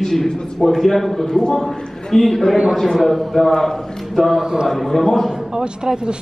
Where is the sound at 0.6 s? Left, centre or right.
Centre.